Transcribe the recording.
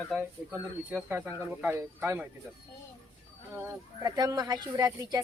आहे. एकंदरीत इतिहास काय सांगाल व काय काय माहिती द्याल? प्रथम महाशिवरात्रीच्या.